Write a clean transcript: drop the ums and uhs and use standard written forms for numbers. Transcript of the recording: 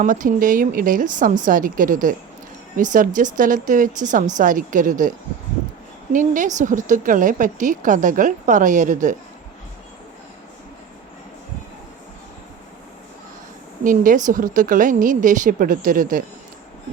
ഇഖാമത്തിന്റെയും ഇടയിൽ സംസാരിക്കരുത്. വിസർജ്യസ്ഥലത്ത് വെച്ച് സംസാരിക്കരുത്. നിന്റെ സുഹൃത്തുക്കളെ പറ്റി കഥകൾ പറയരുത്. നിന്റെ സുഹൃത്തുക്കളെ നീ ദേഷ്യപ്പെടുത്തരുത്.